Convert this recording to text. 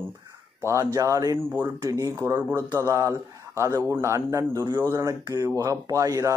பாஞ்சாலின் பொருட்டு நீ குரல் கொடுத்ததால் அது உன் அண்ணன் துரியோதனனுக்கு உகப்பாயிராது.